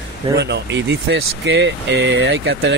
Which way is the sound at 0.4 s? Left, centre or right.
Right.